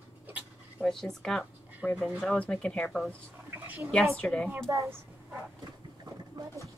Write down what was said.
Which has got ribbons. I was making hair bows yesterday. Hair bows.